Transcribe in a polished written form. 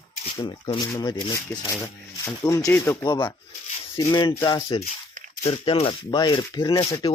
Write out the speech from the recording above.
ते तुम्ही कमेंटमध्ये नक्की सांगा. आणि तुमच्या इथं कोबा सिमेंटचा असेल तर त्यांना बाहेर फिरण्यासाठी.